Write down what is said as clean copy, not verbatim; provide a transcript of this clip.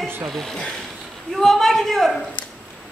Yuvama gidiyorum.